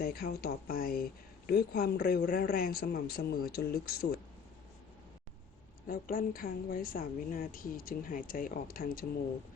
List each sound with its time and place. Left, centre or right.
0.0 s speech: left
5.9 s speech: left